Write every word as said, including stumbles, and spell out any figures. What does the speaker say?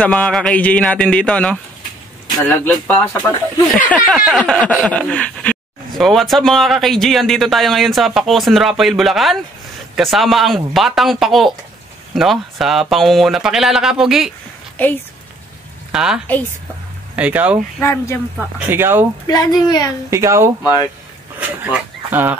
Sa mga ka-K J natin dito, no? Nalaglag pa ako sa patay. So what's up mga ka-K J? Andito tayo ngayon sa Paco, San Rafael, Bulacan. Kasama ang Batang Paco, no? Sa pangunguna. Pakilala ka, Pogi. Ace. Ha? Ace po. Ikaw? Ramjam po. Ikaw? Vladimir. Ikaw? Mark. Po. Ah,